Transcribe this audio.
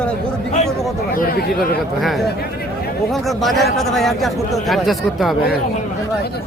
গরু বিক্রি করবো কত ভাই? গরু বিক্রি করবে কত? হ্যাঁ। ওখানকার বাজারের সাথে ভাই অ্যাডজাস্ট করতে হচ্ছে ভাই। অ্যাডজাস্ট করতে হবে, হ্যাঁ। ভাই।